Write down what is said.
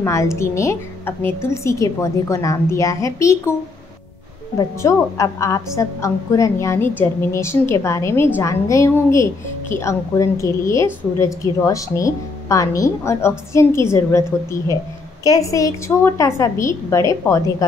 मालती ने अपने तुलसी के पौधे को नाम दिया है पीकू। बच्चों, अब आप सब अंकुरन यानी जर्मिनेशन के बारे में जान गए होंगे कि अंकुरन के लिए सूरज की रोशनी, पानी और ऑक्सीजन की ज़रूरत होती है। कैसे एक छोटा सा बीज बड़े पौधे का